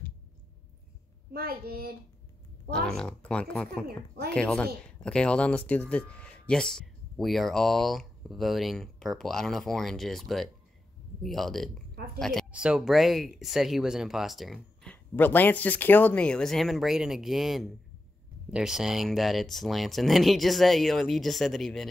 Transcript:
My did. I don't know. Come on, come on, come on. Okay, hold on. Okay, hold on. Let's do this. Yes, we are all voting purple. I don't know if orange is, but we all did. I think. So Bray said he was an imposter. But Lance just killed me. It was him and Brayden again. They're saying that it's Lance, and then he just said, you know, he just said that he finished.